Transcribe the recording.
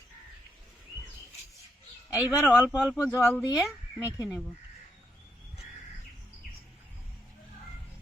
এইবার অল্প অল্প জল দিয়ে মেখে নেব।